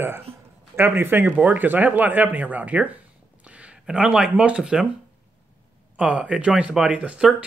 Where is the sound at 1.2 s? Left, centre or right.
Right.